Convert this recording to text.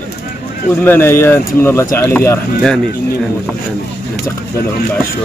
U d manaya, netmenna Allah taɛala ad yerḥem. Amin. Inni yemmuten. Amin. يتقبلهم مع الشهداء.